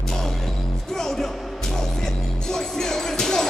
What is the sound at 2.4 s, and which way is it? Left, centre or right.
Music, centre.